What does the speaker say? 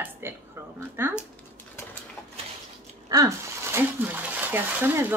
Παστέλ χρώματα. Α, έχουμε και αυτόν εδώ.